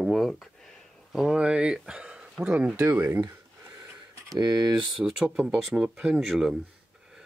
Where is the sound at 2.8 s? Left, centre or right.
Right.